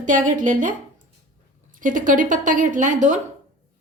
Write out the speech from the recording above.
त्या घेतलेल्या. इथं कढीपत्ता घेतला आहे 2.